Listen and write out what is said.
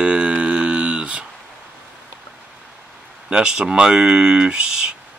That's the most.